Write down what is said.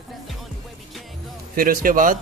फिर उसके बाद।